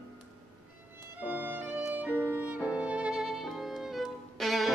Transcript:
(no speech)